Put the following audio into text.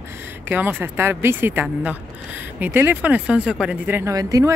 que vamos a estar visitando. Mi teléfono es 11 43 99.